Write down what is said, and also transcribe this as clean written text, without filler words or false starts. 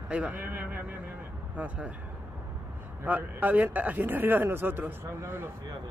Ahí va. Mira, mira, mira, mira, mira. Vamos a ver. Ah, viene arriba de nosotros. A una velocidad.